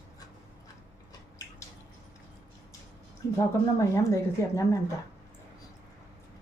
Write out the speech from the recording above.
กินข้าวกับหน่อไม้ยามใดก็แซ่บยามนั้นจ้ะ